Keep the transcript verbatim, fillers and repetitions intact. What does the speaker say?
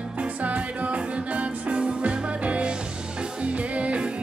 Side of the natural remedy. Yeah.